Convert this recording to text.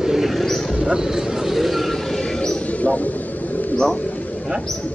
Belum. Belum. Hah?